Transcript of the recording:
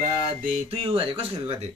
Birthday to you अरे, कसको happy birthday?